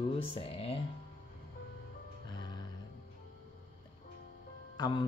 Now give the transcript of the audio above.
Chúa sẽ âm.